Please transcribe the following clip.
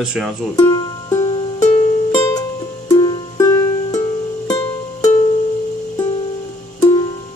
悬崖座。